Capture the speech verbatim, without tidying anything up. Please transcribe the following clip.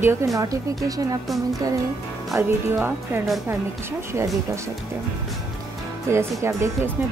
Video के notification आपको मिलते रहे और वीडियो आप फ्रेंड और फैमिली के साथ शेयर भी कर सकते हो। तो जैसे कि आप देखिए इसमें।